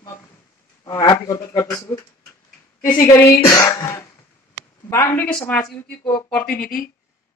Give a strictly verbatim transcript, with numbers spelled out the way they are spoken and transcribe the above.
म हार्दिक अनुरोध गर्दछु। त्यसै गरी बागलुके समाज युकेको प्रतिनिधि।